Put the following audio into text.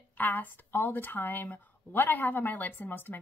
Asked all the time what I have on my lips in most of my